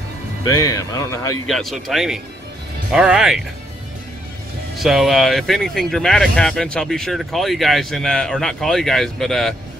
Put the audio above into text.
Bam. I don't know how you got so tiny. All right. So if anything dramatic happens, I'll be sure to call you guys and or not call you guys, but